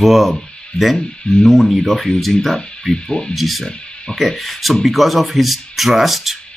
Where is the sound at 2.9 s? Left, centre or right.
Centre.